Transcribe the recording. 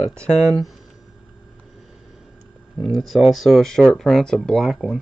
Out of 10. And it's also a short print. It's a black one.